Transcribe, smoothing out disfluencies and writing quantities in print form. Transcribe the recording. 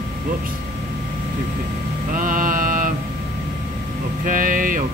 Whoops. 255. Okay.